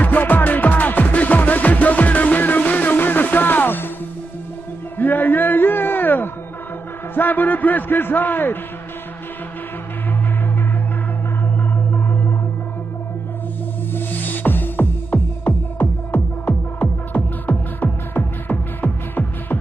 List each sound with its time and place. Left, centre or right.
0.0 s music: left
4.9 s music: left
7.2 s a man's voice: left
11.9 s music: left
13.9 s music: left